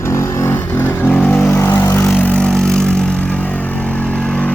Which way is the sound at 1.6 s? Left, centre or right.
Left.